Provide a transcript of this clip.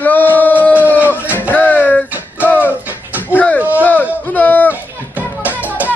3, 2, 3, 2, 1.